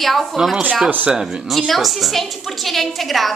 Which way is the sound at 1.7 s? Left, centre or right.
Centre.